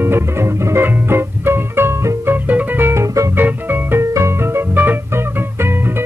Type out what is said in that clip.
(no speech)